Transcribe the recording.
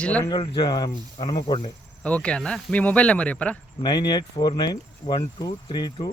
జిల్లా? వరంగల్ హనుమకొండ. ఓకే అన్న, మీ mobile number చెప్పరా? 98491232.